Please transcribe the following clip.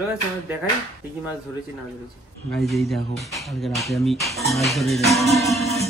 দেখাই কি কি মাছ ধরেছি না ধরেছি। গাইজ এই দেখো, কালকে রাতে আমি মাছ ধরে রেখেছি।